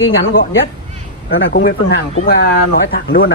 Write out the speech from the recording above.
Ngắn gọn nhất đó là cô Nguyễn Phương Hằng cũng nói thẳng luôn.